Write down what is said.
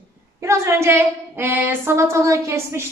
Biraz önce salatalığı kesmiştim.